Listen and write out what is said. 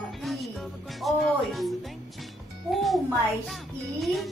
I, oi. U mais I.